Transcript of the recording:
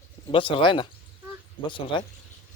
बसून राय ना, बसून राय.